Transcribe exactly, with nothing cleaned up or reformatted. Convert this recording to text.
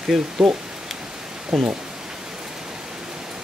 けると、この。